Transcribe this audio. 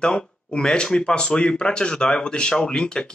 Então, o médico me passou e para te ajudar eu vou deixar o link aqui.